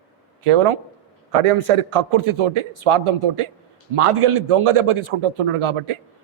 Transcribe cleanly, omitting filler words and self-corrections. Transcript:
కేవలం కడియం శ్రీహరి కక్కుర్తితోటి, స్వార్థంతో మాదిగల్ని దొంగ దెబ్బ తీసుకుంటూ వస్తున్నాడు. కాబట్టి.